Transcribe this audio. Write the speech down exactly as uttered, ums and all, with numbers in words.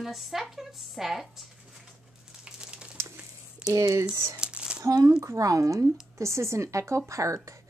The second set is Homegrown. This is an Echo Park.